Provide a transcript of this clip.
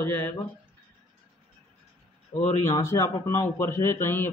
जाएगा। और यहाँ से आप अपना ऊपर से कहीं।